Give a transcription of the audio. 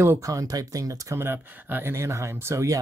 HaloCon type thing that's coming up in Anaheim. So yeah,